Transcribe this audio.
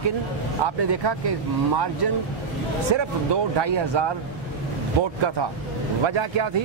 लेकिन आपने देखा कि मार्जिन सिर्फ 2-2.5 हज़ार वोट का था। वजह क्या थी?